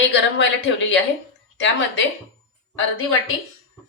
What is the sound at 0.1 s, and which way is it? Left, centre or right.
Speech, left.